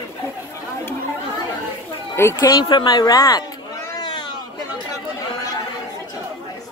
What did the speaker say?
It came from Iraq.